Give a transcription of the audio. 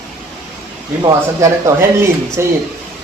Sabi mo, saan galing to? Henlin, say it.